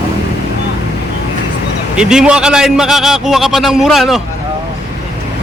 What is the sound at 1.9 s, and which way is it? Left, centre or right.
A man's voice, centre.